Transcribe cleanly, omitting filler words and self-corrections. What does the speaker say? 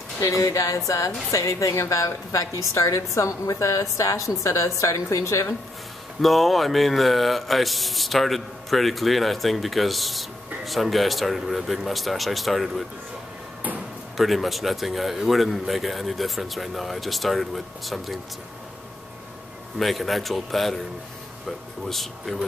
Did any of the guys say anything about the fact that you started some with a stash instead of starting clean shaven? No, I mean, I started pretty clean, I think, because some guys started with a big mustache. I started with pretty much nothing. It wouldn't make any difference right now. I just started with something to make an actual pattern, but it was.